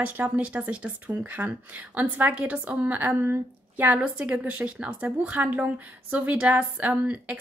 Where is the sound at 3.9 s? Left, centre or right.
Right.